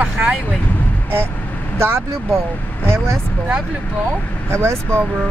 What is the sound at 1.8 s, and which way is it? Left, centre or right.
Speech, right.